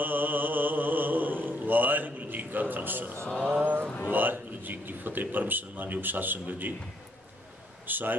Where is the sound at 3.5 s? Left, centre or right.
Right.